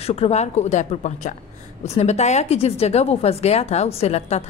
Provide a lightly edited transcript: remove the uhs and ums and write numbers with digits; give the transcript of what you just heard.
शुक्रवार को उदयपुर पहुंचा। उसने बताया कि जिस जगह वो फंस गया था उससे लगता था।